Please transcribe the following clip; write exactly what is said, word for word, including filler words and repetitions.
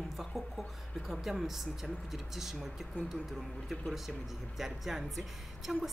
Koko bikaba byamusunikira no kugira ibyishimo byo ku ndunduro mu buryo bworoshye mu gihe byari byanze cyangwa.